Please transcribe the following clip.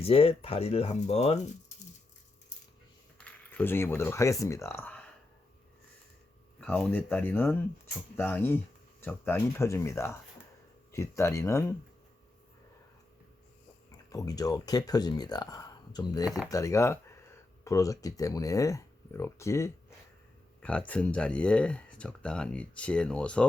이제 다리를 한번 교정해 보도록 하겠습니다. 가운데 다리는 적당히 적당히 펴줍니다. 뒷다리는 보기 좋게 펴줍니다. 좀 전에 뒷다리가 부러졌기 때문에 이렇게 같은 자리에 적당한 위치에 놓아서.